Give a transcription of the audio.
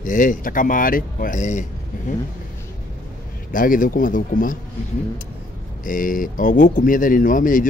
Ta kamarĩ. Oya. Ndagĩthũkũma thũkũma o gũkũ mĩethere-inĩ wamenya ithuĩ.